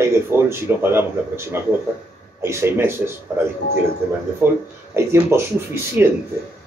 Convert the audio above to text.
Hay default si no pagamos la próxima cuota. Hay 6 meses para discutir el tema del default. Hay tiempo suficiente.